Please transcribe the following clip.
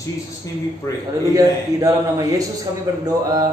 Jesus' name we pray. Haleluya. Amen. Di dalam nama Yesus kami berdoa.